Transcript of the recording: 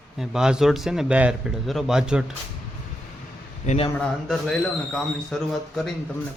એ બાજોટ છે ને બહાર પડ્યો જરો બાજોટ, એને હમણાં અંદર લઈ લઉં ને કામની શરૂઆત કરીને તમને.